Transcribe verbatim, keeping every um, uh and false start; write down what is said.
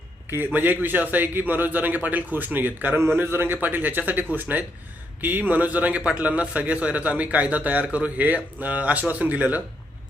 की म्हणजे एक विषय असा आहे की मनोज जरांगे पाटील खुश नाही आहेत, कारण मनोज जरांगे पाटील ह्याच्यासाठी खुश नाहीत की मनोज जरांगे पाटलांना सगळे सोयऱ्याचा आम्ही कायदा तयार करू हे अं, आश्वासन दिलेलं.